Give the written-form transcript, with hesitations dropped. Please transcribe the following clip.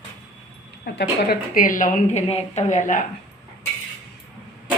आता परत तेल लावून घेणे तव्याला.